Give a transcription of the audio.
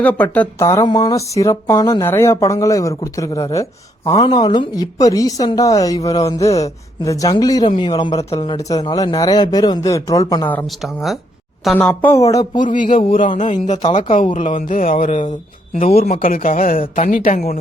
ஏகப்பட்ட தரமான சிறப்பான நிறையா படங்களை இவர் கொடுத்துருக்கிறாரு. ஆனாலும் இப்போ ரீசெண்டாக இவரை வந்து இந்த ஜங்லி ரம்மி விளம்பரத்தில் நடித்ததுனால நிறைய பேர் வந்து ட்ரோல் பண்ண ஆரம்பிச்சிட்டாங்க. தன் அப்பாவோட பூர்வீக ஊரான இந்த தலக்கா ஊரில் வந்து அவர் இந்த ஊர் மக்களுக்காக தண்ணி டேங்க் ஒன்று